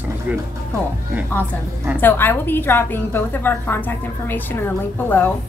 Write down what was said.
Sounds good. Cool. Yeah. Awesome. Right. So I will be dropping both of our contact information in the link below.